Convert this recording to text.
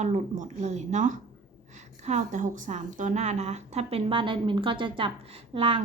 หลุดหมดเลยเนาะ เข้าแต่ 63 ตัวหน้านะคะ ถ้าเป็นบ้านแอดมินก็จะจับล่าง